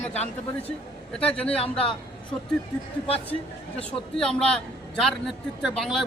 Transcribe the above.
জানতে পেরেছি। এটা জেনে আমরা সত্যি তৃপ্তি পাচ্ছি যে সত্যি আমরা যার নেতৃত্বে বাংলায়।